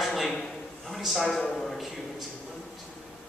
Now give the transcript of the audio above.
How many sides are there on a cube? Let me see, 1, 2,